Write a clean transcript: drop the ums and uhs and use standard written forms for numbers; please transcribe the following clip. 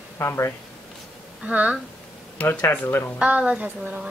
Ombre. Huh? Lotad's a little one. Oh, Lotad's a little one.